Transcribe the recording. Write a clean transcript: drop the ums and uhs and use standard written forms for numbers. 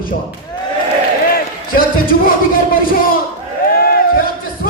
পরিষদ, সে হচ্ছে যুব অধিকার পরিষদ, সে হচ্ছে।